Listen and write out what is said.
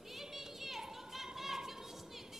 Время есть, только атаки нужны. Ты